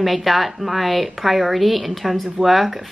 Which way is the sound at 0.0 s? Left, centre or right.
Centre.